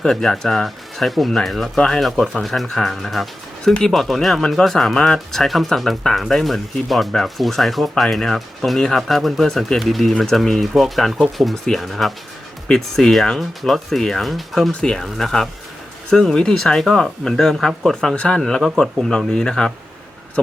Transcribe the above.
เกิดอยากจะใช้ปุ่มไหนแล้วก็ให้เรากดฟังก์ชันค้างนะครับ ซึ่งคีย์บอร์ดตัวเนี้ยมันก็สามารถใช้คำสั่งต่างๆ ได้เหมือนคีย์บอร์ดแบบ full size ทั่วไปนะครับ ตรงนี้ครับถ้าเพื่อนๆสังเกตดีๆ มันจะมีพวกการควบคุมเสียงนะครับ ปิดเสียง ลดเสียง เพิ่มเสียงนะครับ ซึ่งวิธีใช้ก็เหมือนเดิมครับ กดฟังก์ชันแล้วก็กดปุ่มเหล่านี้นะครับ